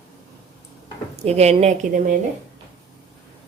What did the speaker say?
ಈಗ ಎಣ್ಣೆ ಹಾಕಿದ ಮೇಲೆ.